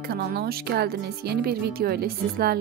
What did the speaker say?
Kanalına hoş geldiniz. Yeni bir video ile sizlerle.